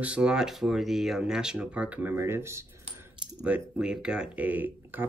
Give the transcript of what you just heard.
Slot for the national park commemoratives, but we've got a